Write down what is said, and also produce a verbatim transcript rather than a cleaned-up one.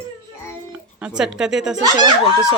आणि चटका देत असेल तेव्हाच बोलतो.